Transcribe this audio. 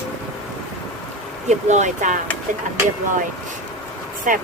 เรียบร้อยจ้าเป็นอันเรียบร้อย แซ่บ